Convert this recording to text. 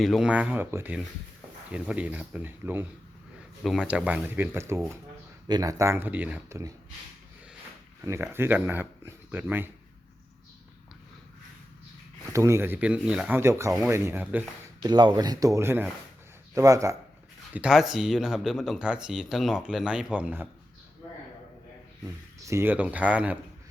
นี่ลงมาเขาก็เปิดเห็นพอดีนะครับ ตัวนี้ลงมาจากบ้านก็ที่เป็นประตูเอ้ยหน้าต่างพอดีนะครับ ตัวนี้ อันนี้ก็คือกันนะครับ เปิดไหม ตรงนี้ก็จะเป็นนี่แหละเอาเจ้าเข่ามาไว้นี่นะครับเด้อเป็นเหล้าไปในตัวเลยนะครับ แต่ว่าก็ติทาสีอยู่นะครับเด้อมันต้องทาสีทั้งนอกและในพร้อมนะครับ สีก็ต้องทานะครับ